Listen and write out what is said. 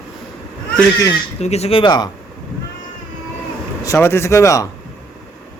তুমি কিছু কইবা? সবাই কিছু কইবা?